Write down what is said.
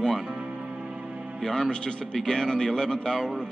The armistice that began on the 11th hour of